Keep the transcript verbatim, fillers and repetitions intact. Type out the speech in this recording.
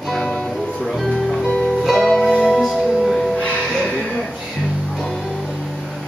Alan Throw. Life is good.